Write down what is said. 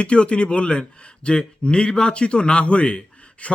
দ্বিতীয়, তিনি বললেন যে নির্বাচিত না হয়ে।